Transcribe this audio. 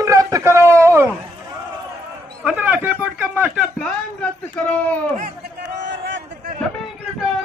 रद्द करो। अंतर्राष्ट्रीय एयरपोर्ट का मास्टर प्लान रद्द करो। जमीन।